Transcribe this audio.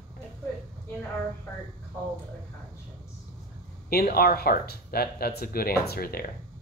I put in our heart called a conscience. In our heart. That's a good answer there.